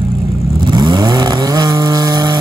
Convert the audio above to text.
(no speech)